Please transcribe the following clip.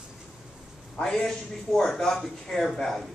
I asked you before about the care value.